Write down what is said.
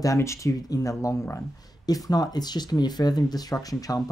Damage to you in the long run. If not, it's just going to be a further destruction Champa.